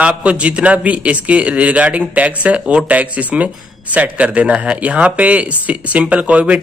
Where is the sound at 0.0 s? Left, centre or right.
Right.